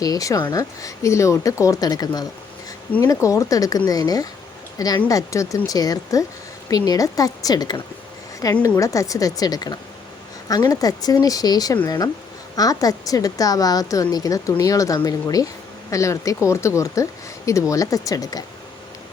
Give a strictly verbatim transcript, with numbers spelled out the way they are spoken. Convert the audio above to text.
ശേഷമാണ് ഇതിലോട്ട് കോർത്തെടുക്കുന്നത്. ഇങ്ങനെ കോർത്തെടുക്കുന്നതിന് രണ്ടറ്റത്തും ചേർത്ത് പിന്നീട് തച്ചെടുക്കണം. രണ്ടും കൂടെ തച്ച് തച്ചെടുക്കണം. അങ്ങനെ തച്ചതിന് ശേഷം വേണം ആ തച്ചെടുത്ത ആ ഭാഗത്ത് വന്നിരിക്കുന്ന തുണികൾ തമ്മിലും കൂടി നല്ല വൃത്തി കോർത്ത് കോർത്ത് ഇതുപോലെ തച്ചെടുക്കാൻ.